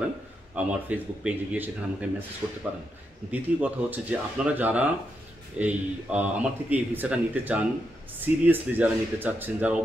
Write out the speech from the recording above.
আমার ফেসবুক পেজে গিয়ে সেখানে আমাকে মেসেজ করতে পারেন। দ্বিতীয় কথা হচ্ছে যে আপনারা যারা এই আমার থেকে এই ভিসাটা নিতে চান, সিরিয়াসলি যারা নিতে চাচ্ছেন, যারা